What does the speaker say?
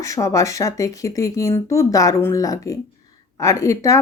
সবার সাথে খেতে কিন্তু দারুণ লাগে। আর এটা।